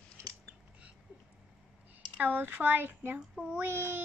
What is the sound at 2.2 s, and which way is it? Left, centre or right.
Speech, right.